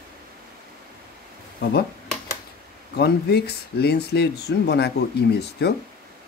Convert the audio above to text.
अब कन्भेक्स लेन्सले जुन बनाएको इमेज थियो।